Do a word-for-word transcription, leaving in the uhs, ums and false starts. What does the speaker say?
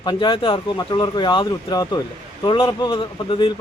പഞ്ചായത്തുകാർക്കോ മറ്റുള്ളവർക്കോ യാതൊരു ഉത്തരവാദിത്വവും ഇല്ല. തൊഴിലുറപ്പ് പദ്ധതിയിൽ.